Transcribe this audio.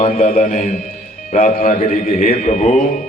દાદાને પ્રાર્થના કરી કે હે પ્રભુ.